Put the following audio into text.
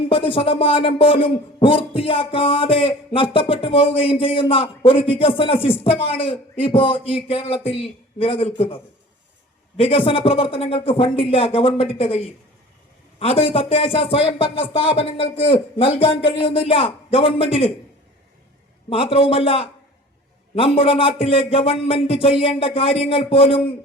50% പോലും പൂർത്തിയാക്കാതെ നഷ്ടപ്പെട്ടു പോവുകയും ചെയ്യുന്ന ഒരു വികസന സിസ്റ്റമാണ് ഇപ്പോ ഈ കേരളത്തിൽ നിലനിൽക്കുന്നത്. വികസന പ്രവർത്തനങ്ങൾക്ക് ഫണ്ടില്ല ഗവൺമെന്റിന്റെ കയ്യിൽ. അത് തദ്ദേശ സ്വയംഭരണ സ്ഥാപനങ്ങൾക്ക് നൽകാൻ കഴിയുന്നില്ല ഗവൺമെന്റിന്. മാത്രവുമല്ല, നമ്മുടെ നാട്ടിലെ ഗവൺമെന്റ് ചെയ്യേണ്ട കാര്യങ്ങൾ പോലും.